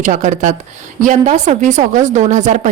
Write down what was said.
पूजा करतात. यंदा 26 ऑगस्ट 2025.